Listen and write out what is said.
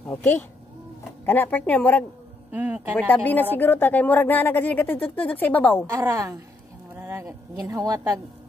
Okay. Kana partner murag komportable na siguro ta kay murag naa na kasi katudok-tudok sa ibabaw. Arang. Murag ginhawa tag.